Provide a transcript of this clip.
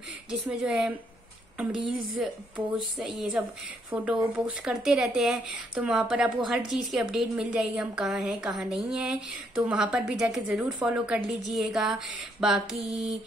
जिसमें जो है हम रील्स पोस्ट ये सब फोटो पोस्ट करते रहते हैं। तो वहाँ पर आपको हर चीज़ की अपडेट मिल जाएगी, हम कहाँ हैं कहाँ नहीं हैं। तो वहाँ पर भी जाके ज़रूर फॉलो कर लीजिएगा। बाकी।